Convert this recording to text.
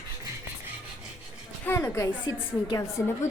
Hello guys, it's me ക്യാപ്സിന്റെ.